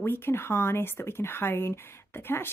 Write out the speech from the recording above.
We can harness, that we can hone, that can actually